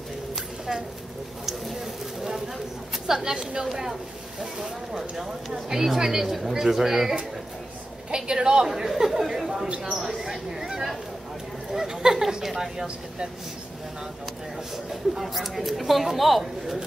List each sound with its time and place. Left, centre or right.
3.1 s a woman's voice: centre
8.1 s a woman's voice: right
8.6 s speech: centre
10.0 s a sound: centre
11.7 s a woman's voice: centre
14.9 s speech: centre